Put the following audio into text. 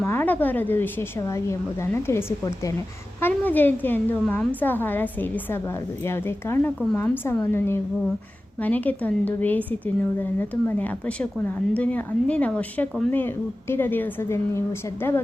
ಮಾಡಬಾರದು ವಿಶೇಷವಾಗಿ ಎಂಬುದನ್ನು ತಿಳಿಸಿಕೊಡ್ತೇನೆ. ಹನುಮ ಜಯಂತಿಯಂದು ಮಾಂಸಾಹಾರ ಸೇವಿಸಬಾರದು. ಯಾವುದೇ ಕಾರಣಕ್ಕೂ ಮಾಂಸವನ್ನು ನೀವು ಮನೆಗೆ ತಂದು ಬೇಯಿಸಿ ತಿನ್ನುವುದರಿಂದ ತುಂಬಾ ಅಪಶಕುನ. ಅಂದಿನ ವರ್ಷಕ್ಕೊಮ್ಮೆ ಹುಟ್ಟಿದ ದಿವಸದಲ್ಲಿ ನೀವು ಶ್ರದ್ಧಾ.